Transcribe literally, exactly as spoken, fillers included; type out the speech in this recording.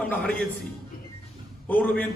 আমরা হারিয়েছি। পৌর বিএনপি।